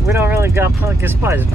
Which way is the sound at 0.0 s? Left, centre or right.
Centre.